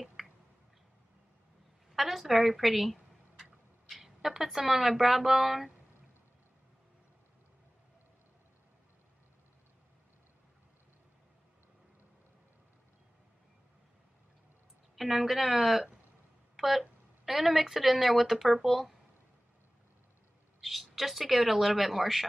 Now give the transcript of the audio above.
That is very pretty. I put some on my brow bone. And I'm gonna mix it in there with the purple just to give it a little bit more shine.